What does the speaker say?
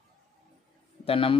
The number.